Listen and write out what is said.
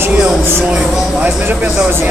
Tinha um sonho e tudo mais, mas eu pensava assim,